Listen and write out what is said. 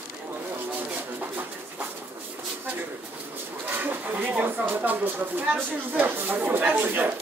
Передняя рука вот там должна быть. Перший ждеш. Артем,